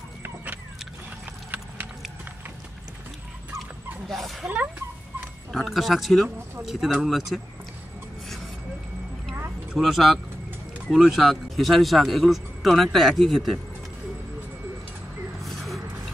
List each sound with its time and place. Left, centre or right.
4.1 s speech: centre
4.5 s speech: right
5.5 s speech: centre
9.8 s speech: centre
15.4 s vehicle: centre